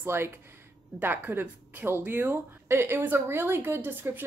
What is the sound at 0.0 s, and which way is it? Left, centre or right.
A woman's voice, right.